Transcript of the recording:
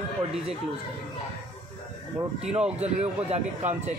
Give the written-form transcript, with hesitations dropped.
और DJ close करेंगे और तीनों ऑक्सिलरियों को जाके काम चेक।